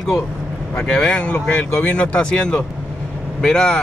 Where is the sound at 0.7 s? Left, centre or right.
Centre.